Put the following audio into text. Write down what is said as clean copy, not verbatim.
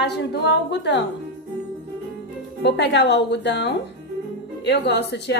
Do algodão. Vou pegar o algodão, eu gosto de